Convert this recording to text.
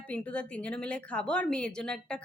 পিন্টুদা তিনজনে মিলে খাবো, আর মেয়ের জন্য একটা।